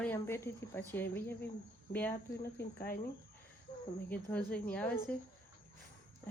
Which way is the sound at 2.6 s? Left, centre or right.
Left.